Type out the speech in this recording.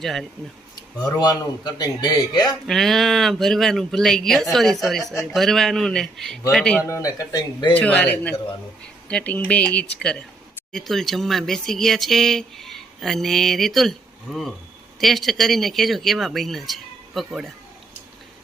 જો આ રીતના. ભરવાનું કટિંગ બે કે? હા, ભરવાનું ભૂલાઈ ગયો, sorry sorry sorry. ભરવાનું ને કટિંગ. ભરવાનું ને કટિંગ બે મારે જ જો આ રીતના. કરવાનું. કટિંગ બે ઈ જ કરે. રીતુલ જમવા બેસી ગયા છે અને રીતુલ, ટેસ્ટ કરીને કહેજો કેવા બન્યા છે પકોડા.